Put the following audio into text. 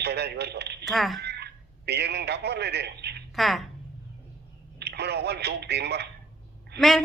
ไปได้อยู่เถอะ ค่ะ ปีอย่างหนึ่งดับหมดเลยเด้ ค่ะ มันออกวันศุกร์ตีนบ่ แม่น